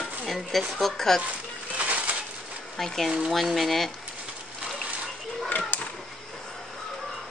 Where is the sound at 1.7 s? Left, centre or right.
Right.